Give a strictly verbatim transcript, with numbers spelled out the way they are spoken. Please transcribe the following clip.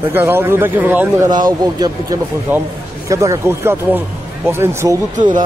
Ik kan altijd een beetje veranderen, hè. Of ik heb, ik heb een programma. Ik heb dat gekocht gehad, was, was in solden toen, hè.